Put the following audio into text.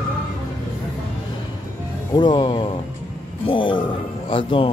Oh là! Oh, attends.